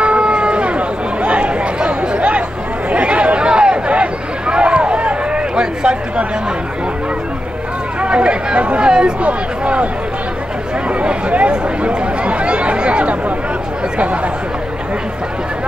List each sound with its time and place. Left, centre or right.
0.0 s chatter: right
8.0 s chatter: right
9.2 s a sound: right
10.9 s chatter: right